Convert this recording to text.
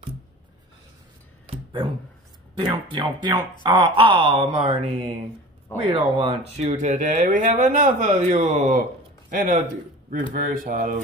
Boom. Boom, boom, boom. Oh, oh, Marnie. We don't want you today. We have enough of you. And a reverse holo.